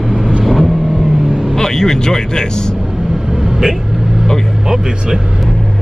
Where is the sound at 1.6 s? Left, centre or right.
Centre.